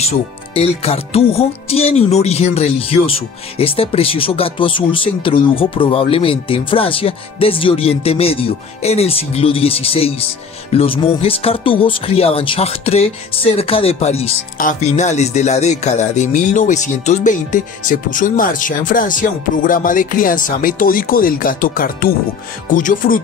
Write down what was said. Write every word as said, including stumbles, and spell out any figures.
El cartujo tiene un origen religioso. Este precioso gato azul se introdujo probablemente en Francia desde Oriente Medio en el siglo dieciséis. Los monjes cartujos criaban Chartreux cerca de París. A finales de la década de mil novecientos veinte se puso en marcha en Francia un programa de crianza metódico del gato cartujo, cuyo fruto